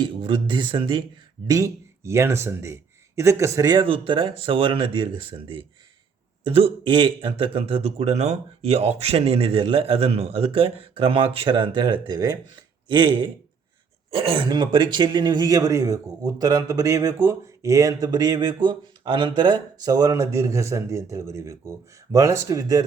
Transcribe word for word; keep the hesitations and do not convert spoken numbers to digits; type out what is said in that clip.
ವೃದ್ಧಿ ಸಂಧಿ, ಡಿ ಎಣ ಸಂಧಿ. ಇದಕ್ಕೆ ಸರಿಯಾದ ಉತ್ತರ ಸವರ್ಣ ದೀರ್ಘ ಸಂಧಿ. ಇದು ಎ ಅಂತಕ್ಕಂಥದ್ದು ಕೂಡ ನಾವು ಈ ಆಪ್ಷನ್ ಏನಿದೆಯಲ್ಲ ಅದನ್ನು ಅದಕ್ಕೆ ಕ್ರಮಾಕ್ಷರ ಅಂತ ಹೇಳ್ತೇವೆ. ಎ ನಿಮ್ಮ ಪರೀಕ್ಷೆಯಲ್ಲಿ ನೀವು ಹೀಗೆ ಬರೆಯಬೇಕು, ಉತ್ತರ ಅಂತ ಬರೆಯಬೇಕು, ಎ ಅಂತ ಬರೆಯಬೇಕು, ಆನಂತರ ಸವರ್ಣ ದೀರ್ಘ ಸಂಧಿ ಅಂತೇಳಿ ಬರೀಬೇಕು. ಬಹಳಷ್ಟು ವಿದ್ಯಾರ್ಥಿ.